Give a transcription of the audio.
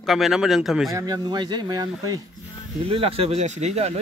ꯀꯃꯦꯟ ꯑꯃꯗꯪ ꯊꯝꯕꯤꯁꯤ꯫ ꯃꯌꯥꯝ ꯌꯥꯝ ꯅꯨꯡꯉꯥꯏꯖꯩ꯫ ꯃꯌꯥꯝ ꯑꯩꯈꯣꯏ ꯂꯣꯏ ꯂꯥꯛꯆꯕꯁꯦ ꯁꯤꯗꯩꯗ ꯂꯣꯏ꯫